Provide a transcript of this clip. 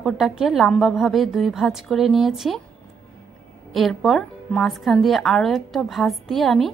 কাপড়টাকে লম্বাভাবে দুই ভাঁজ করে নিয়েছি। এরপর মাঝখান দিয়ে আরও একটা ভাঁজ দিয়ে আমি